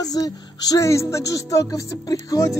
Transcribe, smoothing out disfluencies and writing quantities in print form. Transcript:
Жизнь так жестоко все приходит.